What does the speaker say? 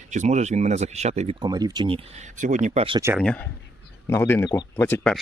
Чи зможеш він мене захищати від комарів чи ні. Сьогодні 1 червня, на годиннику 21.